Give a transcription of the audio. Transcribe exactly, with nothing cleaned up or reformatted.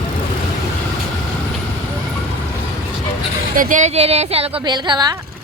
તો અત્યારે જઈ રહ્યા છે આ લોકો ભેલ ખાવા.